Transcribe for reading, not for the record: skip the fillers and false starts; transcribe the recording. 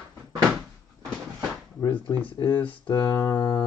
Grizzlies ist.